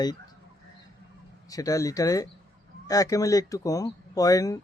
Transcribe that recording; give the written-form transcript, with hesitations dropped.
সেটা লিটারে 1 ml একটু কম, 0.